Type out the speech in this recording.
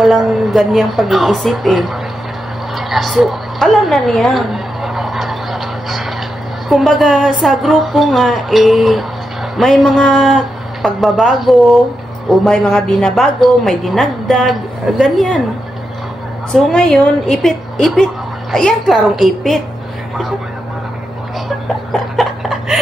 Walang ganyang pag-iisip eh. So, alam na niya. Kumbaga, sa grupo nga, eh, may mga pagbabago, o may mga binabago, may dinagdag, ganyan. So, ngayon, ipit, ipit. Ayan, klarong ipit.